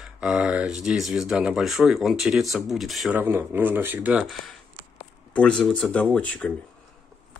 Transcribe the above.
А здесь звезда на большой, он тереться будет все равно. Нужно всегда пользоваться доводчиками.